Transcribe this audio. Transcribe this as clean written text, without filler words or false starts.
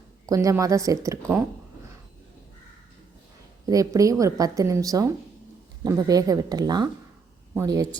கொஞ்சமாக தான் சேர்த்துருக்கோம். இதை எப்படியும் ஒரு 10 நிமிஷம் நம்ம வேக விட்டுடலாம் மூடி வச்சு.